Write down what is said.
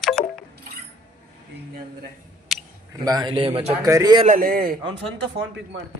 ಹಿಂಗಂದ್ರೆ. ಬಾ ಇಲ್ಲಿ ಮಚ್ಚ, ಕರಿಯಲ್ಲ ಲೇ. ಅವ್ನ ಸ್ವಂತ ಫೋನ್ ಪಿಕ್ ಮಾಡ್ತೀನಿ.